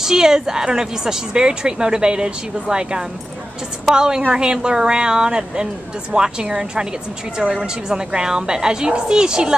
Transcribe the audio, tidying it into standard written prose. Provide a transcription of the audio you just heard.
She is, I don't know if you saw, she's very treat motivated. She was like just following her handler around and just watching her and trying to get some treats earlier when she was on the ground. But as you can see, she